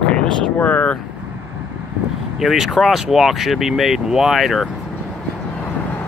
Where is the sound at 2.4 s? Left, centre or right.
Centre.